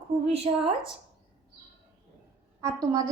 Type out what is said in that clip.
খুবই সহজ। আর তোমাদের।